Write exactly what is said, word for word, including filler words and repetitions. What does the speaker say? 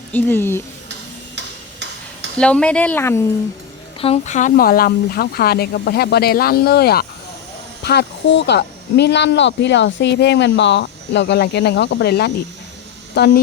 อีหลี แล้วไม่ได้ run ทั้ง part หมอลำทั้ง part เนี่ยก็แทบบ่ได้ run เลยอะ part คู่กับมี run รอบที่แล้วสี่เพลงแม่นบ่แล้วก็หลังจากนั้นเขาก็บ่ได้ run อีก ตอนนี้